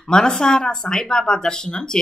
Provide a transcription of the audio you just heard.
మనసారా సాయిబాబా దర్శనం.